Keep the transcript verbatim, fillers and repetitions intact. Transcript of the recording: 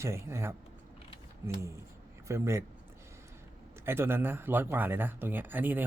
ฉยๆนะครับ นี่ frame rate ไอตัวนั้นนะร้อยกว่าเลยนะ ตรงเนี้ยอันนี้ใน